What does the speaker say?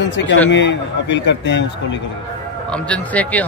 से क्या हमें अपील करते हैं उसको लेकर? हम जनसे कि।